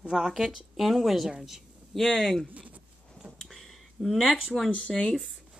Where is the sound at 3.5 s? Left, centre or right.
Centre.